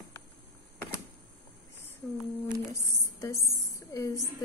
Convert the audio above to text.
So yes, this is the